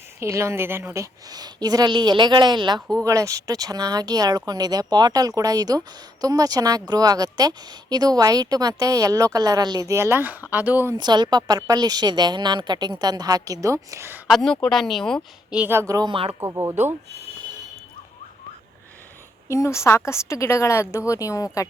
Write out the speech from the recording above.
ಇಲ್ಲೊಂದಿದೆ ನೋಡಿ, ಇದರಲ್ಲಿ ಎಲೆಗಳೇ ಇಲ್ಲ, ಹೂಗಳೆಷ್ಟು ಚೆನ್ನಾಗಿ ಅರಳ್ಕೊಂಡಿದೆ. ಪಾಟಲ್ಲಿ ಕೂಡ ಇದು ತುಂಬ ಚೆನ್ನಾಗಿ ಗ್ರೋ ಆಗುತ್ತೆ. ಇದು ವೈಟ್ ಮತ್ತು ಯೆಲ್ಲೋ ಕಲರಲ್ಲಿ ಇದೆಯಲ್ಲ, ಅದು ಒಂದು ಸ್ವಲ್ಪ ಪರ್ಪಲಿಶ್ ಇದೆ, ನಾನು ಕಟಿಂಗ್ ತಂದು ಹಾಕಿದ್ದು. ಅದನ್ನು ಕೂಡ ನೀವು ಈಗ ಗ್ರೋ ಮಾಡ್ಕೋಬೋದು. ಇನ್ನು ಸಾಕಷ್ಟು ಗಿಡಗಳದ್ದು ನೀವು.